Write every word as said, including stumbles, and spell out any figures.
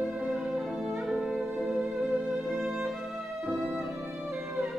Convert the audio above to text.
(no speech)